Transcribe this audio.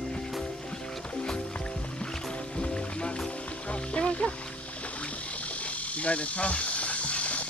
Gay de tho.